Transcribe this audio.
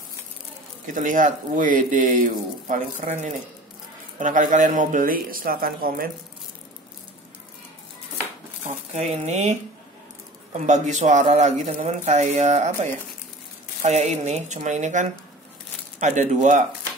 Kita lihat, WDU, paling keren ini. Barangkali kalian mau beli, silahkan komen. Oke, ini pembagi suara lagi teman-teman, kayak apa ya? Kayak ini, cuma ini kan ada dua.